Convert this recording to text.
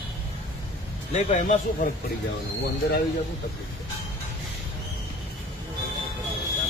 નહીં, પણ એમાં શું ફરક પડી જવાનો? હું અંદર આવી જાઉં, શું તકલીફ છે?